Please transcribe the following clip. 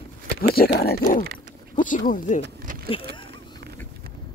What you gonna do? What you gonna do?